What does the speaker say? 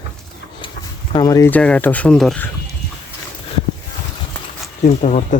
আমার এই জায়গাটা সুন্দর চিন্তা করতে।